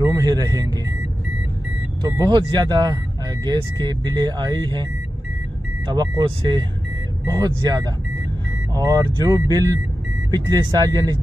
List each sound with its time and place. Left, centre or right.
0.0 s speech: centre
2.0 s speech: centre
5.9 s speech: right